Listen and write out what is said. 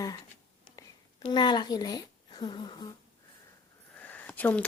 ต้องน่ารักอยู่แล้ว ชม